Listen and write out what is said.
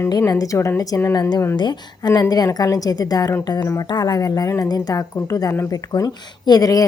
నంది చూడండి, చిన్న నంది ఉంది. ఆ నంది వెనకాల నుంచి అయితే దారి ఉంటుంది అనమాట. అలా వెళ్ళాలి. నందిని తాక్కుంటూ దండం పెట్టుకొని ఎదురుగా.